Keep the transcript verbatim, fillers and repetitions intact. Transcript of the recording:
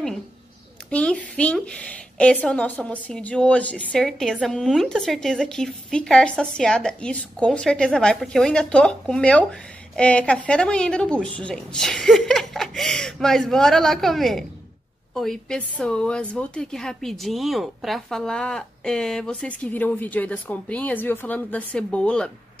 Mim. Enfim, esse é o nosso almocinho de hoje. Certeza, muita certeza que ficar saciada, isso com certeza vai, porque eu ainda tô com o meu é, café da manhã ainda no bucho, gente. Mas bora lá comer. Oi, pessoas, voltei aqui rapidinho pra falar, é, vocês que viram o vídeo aí das comprinhas, viu, falando da cebola.